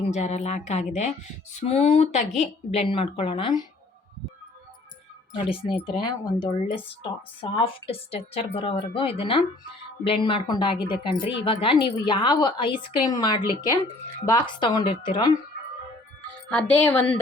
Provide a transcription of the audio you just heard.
ಜಾರಲ್ಲಿ ಹಾಕಾಗಿದೆ. ಸ್ಮೂತಾಗಿ ಬ್ಲೆಂಡ್ ಮಾಡ್ಕೊಳ್ಳೋಣ. ನೋಡಿ ಸ್ನೇಹಿತರೆ, ಒಂದೊಳ್ಳೆ ಸಾಫ್ಟ್ ಸ್ಟ್ರಕ್ಚರ್ ಬರೋವರೆಗೂ ಇದನ್ನು ಬ್ಲೆಂಡ್ ಮಾಡ್ಕೊಂಡಾಗಿದೆ ಕಣ್ರಿ. ಇವಾಗ ನೀವು ಯಾವ ಐಸ್ ಕ್ರೀಮ್ ಮಾಡಲಿಕ್ಕೆ ಬಾಕ್ಸ್ ತೊಗೊಂಡಿರ್ತೀರೋ ಅದೇ ಒಂದು.